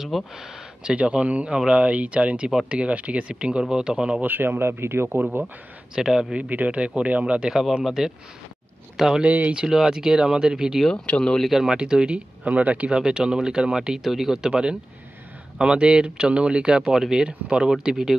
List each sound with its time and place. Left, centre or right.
0.0 s speech: centre
0.9 s speech: centre
4.2 s speech: right
5.9 s speech: centre
6.3 s speech: right; by 9.2 s centre
9.2 s speech: right
9.7 s speech: centre
10.9 s speech: centre
11.4 s speech: centre